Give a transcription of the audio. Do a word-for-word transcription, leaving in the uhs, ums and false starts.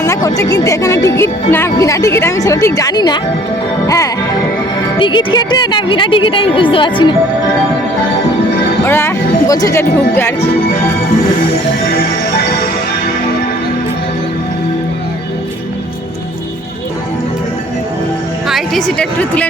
করছে, কিন্তু এখানে টিকিট না বিনা টিকিট আমি সেটা ঠিক জানি না। হ্যাঁ, টিকিট কেটে না বিনা টিকিট আমি বুঝতে পারছি না। ওরা বলছে যে ঢুকবে আর কি। আইটিসিটা একটু তুলে।